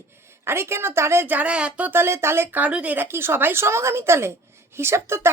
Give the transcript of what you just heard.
আরে কেন তাহলে যারা এত তাহলে তাহলে কারুর এরা কি সবাই সমকামী? তাহলে হিসাব তো।